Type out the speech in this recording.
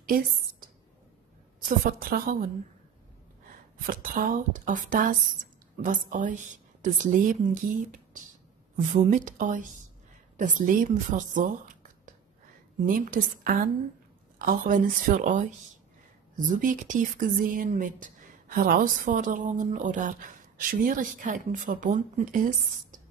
Ist zu vertrauen. Vertraut auf das, was euch das Leben gibt, womit euch das Leben versorgt. Nehmt es an, auch wenn es für euch subjektiv gesehen mit Herausforderungen oder Schwierigkeiten verbunden ist.